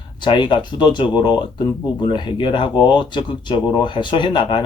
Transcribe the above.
자기가 주도적으로 어떤 부분을 해결하고 적극적으로 해소해 나가는.